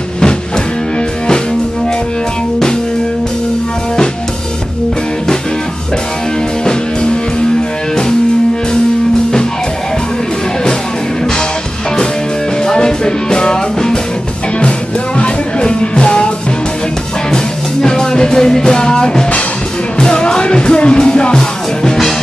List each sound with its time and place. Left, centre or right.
6.6 s music: left
12.6 s music: centre
15.1 s music: left
17.8 s music: centre